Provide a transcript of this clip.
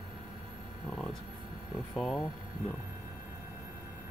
Oh, it's gonna fall? No.